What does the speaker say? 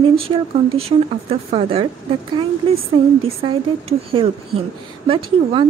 Financial condition of the father, the kindly saint decided to help him, but he wanted.